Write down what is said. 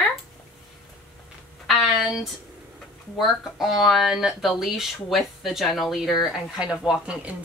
And work on the leash with the gentle leader and kind of walking in.